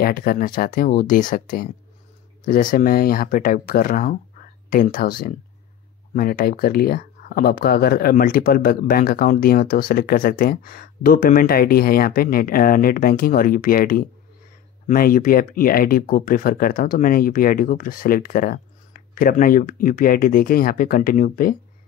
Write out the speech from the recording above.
Add करना चाहते हैं वो दे सकते हैं। तो जैसे मैं यहाँ पे टाइप कर रहा हूँ 10,000, मैंने टाइप कर लिया। अब आपका अगर multiple bank account दिए हो तो सेलेक्ट कर सकते हैं। दो पेमेंट आईडी है यहाँ पे, नेट बैंकिंग और यूपीआई आईडी। मैं यूपीआई आईडी को प्रेफर करता हूँ तो मैंने यूपीआई आईडी को सेलेक्ट करा। फिर अपना यूपीआई आईडी देके यहाँ पे कंटिन्यू पे।